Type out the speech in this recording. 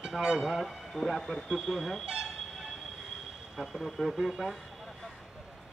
अपना ओवर पूरा कर चुके हैं अपने कोटे का।